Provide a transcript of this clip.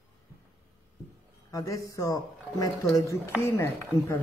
Adesso metto le zucchine in padella.